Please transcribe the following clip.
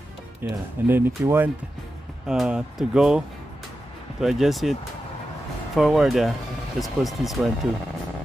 Yeah, and then if you want to go to adjust it forward, just push this one too.